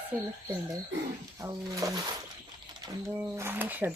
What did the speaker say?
ಇತ್ತುಂಡು ಅವು ಒಂದು ಮೀಶೋದ.